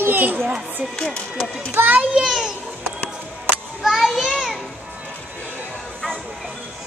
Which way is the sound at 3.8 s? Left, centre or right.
Centre.